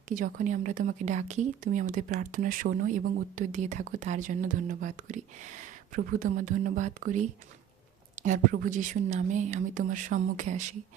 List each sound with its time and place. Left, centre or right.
0.1 s speech: right